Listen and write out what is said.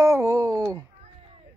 हो।